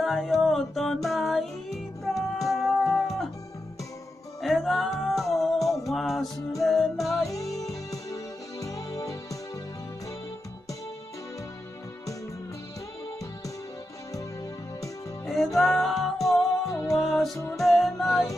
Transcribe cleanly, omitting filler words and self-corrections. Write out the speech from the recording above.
だよと泣いた。笑顔忘れない。笑顔忘れない。